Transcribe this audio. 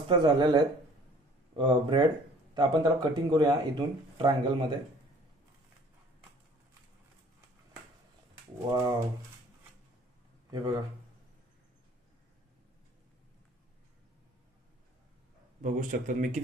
मस्त झालेले आहेत ब्रेड. तर आपण त्याला कटिंग करूया इथून ट्रायंगलमध्ये. वाव, हे बघा, बघू शकता मी किती.